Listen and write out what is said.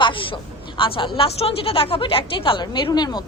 500। আচ্ছা, last one যেটা দেখাবো, এটা একটাই কালার, মেরুনের মধ্যে।